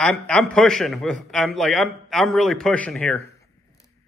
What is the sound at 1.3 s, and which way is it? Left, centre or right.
A man's voice, centre.